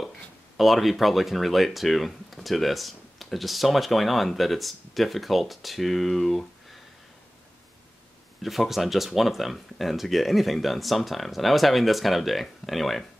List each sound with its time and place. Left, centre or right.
0.6 s speech: centre
8.4 s speech: centre